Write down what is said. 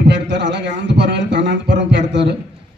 పెడతారు. అలాగే అనంతపురం వెళ్తే అనంతపురం పెడతారు.